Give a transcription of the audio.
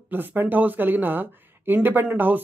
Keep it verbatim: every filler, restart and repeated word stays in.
Plus pent house కలిగిన independent house.